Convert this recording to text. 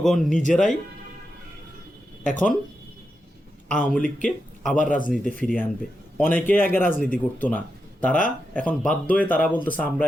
নিজেরাই এখন আওয়ামী লীগকে আবার রাজনীতিতে ফিরিয়ে আনবে। অনেকেই আগে রাজনীতি করতো না, তারা এখন বাধ্য হয়ে তারা বলতেছে আমরা।